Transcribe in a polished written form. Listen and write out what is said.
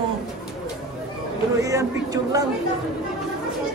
Pero iyan picture lang.